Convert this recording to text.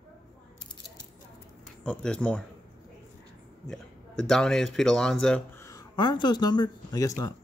Oh, there's more. Yeah. The Dominators, Pete Alonso. Aren't those numbered? I guess not.